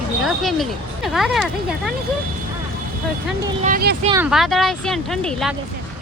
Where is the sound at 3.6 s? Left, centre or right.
Right.